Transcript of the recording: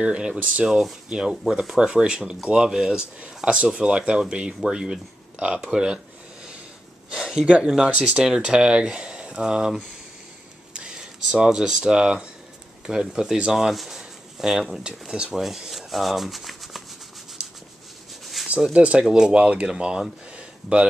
And it would still, you know, where the perforation of the glove is, I still feel like that would be where you would put it. You got your NOCSAE standard tag, so I'll just go ahead and put these on, and let me do it this way. So it does take a little while to get them on, but